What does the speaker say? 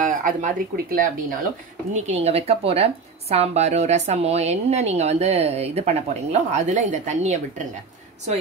அது மாதிரி குடிக்கல அப்படின்னாலும் இன்னைக்கு நீங்கள் வைக்க போகிற சாம்பாரோ ரசமோ என்ன நீங்கள் வந்து இது பண்ண போகிறீங்களோ அதில் இந்த தண்ணியை விட்டுருங்க. ஸோ.